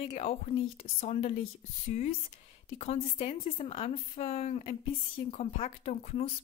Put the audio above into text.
Regel auch nicht sonderlich süß. Die Konsistenz ist am Anfang ein bisschen kompakter und knusprig.